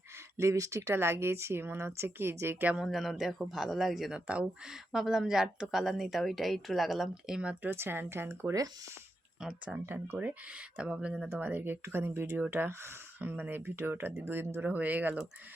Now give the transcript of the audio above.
লিপস্টিকটা লাগিয়েছি, মনে হচ্ছে কি যে কেমন যেন দেখো ভালো লাগছে না। তাও ভাবলাম যে আর তো কালার নেই, তাও এটাই একটু লাগালাম এইমাত্র স্নান ট্যান করে, স্নান টান করে। তা ভাবলাম যেন তোমাদেরকে একটুখানি ভিডিওটা, মানে ভিডিওটা দুদিন ধরে হয়ে গেল।